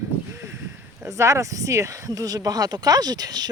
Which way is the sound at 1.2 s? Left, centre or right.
Right.